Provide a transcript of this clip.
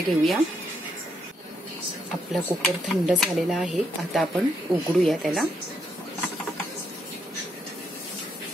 घेऊया. आपला कुकर थंड झालेला आहे, आता आपण उघडूया त्याला.